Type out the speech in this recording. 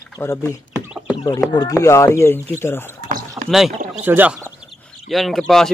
और अभी बड़ी मुर्गी आ रही है इनकी तरफ। नहीं चल जा यार, इनके पास।